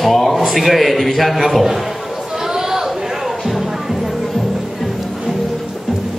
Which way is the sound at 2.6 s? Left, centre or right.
Centre.